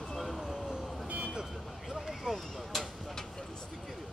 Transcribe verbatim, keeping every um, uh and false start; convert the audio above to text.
Δεν έχω πρόβλημα. Τι κύριε.